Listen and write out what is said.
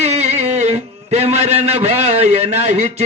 ते मरण भय नाही.